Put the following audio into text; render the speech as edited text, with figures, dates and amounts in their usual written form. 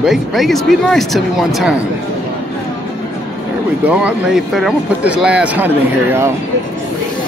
Vegas be nice to me one time. There we go. I made 30. I'm gonna put this last 100 in here, y'all.